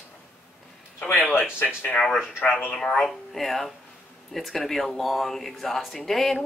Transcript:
So we have like 16 hours of travel tomorrow. Yeah. It's going to be a long, exhausting day, and